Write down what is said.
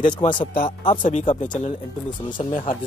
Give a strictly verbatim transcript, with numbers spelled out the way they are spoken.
नीरज कुमार सप्ताह आप सभी का अपने channel N to solution में हार्दिक।